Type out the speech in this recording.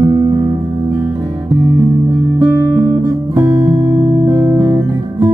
(no speech)